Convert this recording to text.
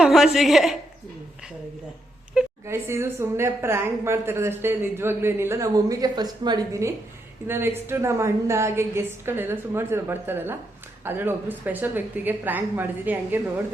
ತಮಾಷೆಗೆ. ಗೈಸ್, ಇದು ಸುಮ್ಮನೆ ಪ್ರ್ಯಾಂಕ್ ಮಾಡ್ತಿರೋದಷ್ಟೇ, ನಿಜವಾಗ್ಲೂ ಏನಿಲ್ಲ. ನಮ್ಮ ಮಮ್ಮಿಗೆ ಫಸ್ಟ್ ಮಾಡಿದ್ದೀನಿ. ಇನ್ನು ನೆಕ್ಸ್ಟು ನಮ್ಮ ಅಣ್ಣ ಹಾಗೆ ಗೆಸ್ಟ್ಗಳೆಲ್ಲ ಸುಮಾರು ಜನ ಬರ್ತಾರಲ್ಲ, ಅದರಲ್ಲಿ ಒಬ್ರು ಸ್ಪೆಷಲ್ ವ್ಯಕ್ತಿಗೆ ಪ್ರ್ಯಾಂಕ್ ಮಾಡಿದ್ದೀನಿ. ಹಂಗೆ ನೋಡಿದೆ.